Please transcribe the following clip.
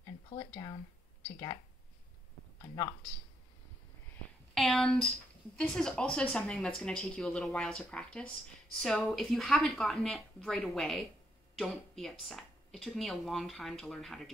And pull it down to get a knot. And this is also something that's going to take you a little while to practice. So if you haven't gotten it right away, don't be upset. It took me a long time to learn how to do